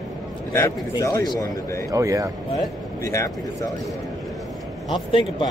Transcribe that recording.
Happy to sell you one today. Oh yeah. What? Be happy to sell you one today. I'll think about